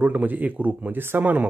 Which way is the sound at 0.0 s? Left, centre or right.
Right.